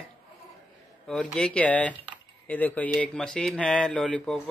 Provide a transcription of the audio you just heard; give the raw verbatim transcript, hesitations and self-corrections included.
और ये क्या है, ये देखो ये एक मशीन है लॉलीपॉप।